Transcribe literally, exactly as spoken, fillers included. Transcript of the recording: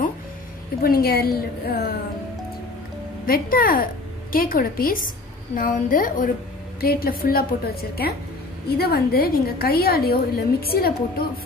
இப்போ நீங்கள் வெட்ட கேக்கோட பீஸ் நான் வந்து ஒரு பிளேட்டில் ஃபுல்லாக போட்டு வச்சுருக்கேன். இதை வந்து நீங்கள் கையாலேயோ இல்லை மிக்சியில் போட்டு.